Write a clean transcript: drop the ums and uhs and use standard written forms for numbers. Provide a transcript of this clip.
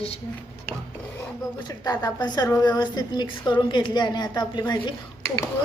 बघू शकता, आता आपण सर्व व्यवस्थित मिक्स करून घेतली आणि आता आपली भाजी उकळून.